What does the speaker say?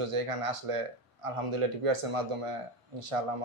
যে এখানে আসলে আলহামদুলিল্লাহ টিপিআরসির মাধ্যমে ইনশাআল্লাহ।